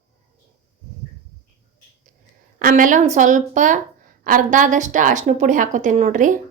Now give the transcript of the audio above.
ಆಮೇಲೆ ಒಂದು ಸ್ವಲ್ಪ ಅರ್ಧದಷ್ಟು ಅರ್ಶಿನ ಪುಡಿ ಹಾಕೋತೇನೆ ನೋಡ್ರಿ.